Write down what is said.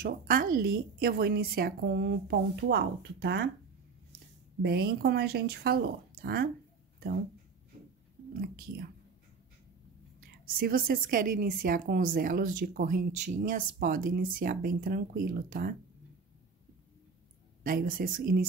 Ali, eu vou iniciar com um ponto alto, tá? Bem como a gente falou, tá? Então, aqui, ó. Se vocês querem iniciar com os elos de correntinhas, pode iniciar bem tranquilo, tá? Daí, vocês iniciam.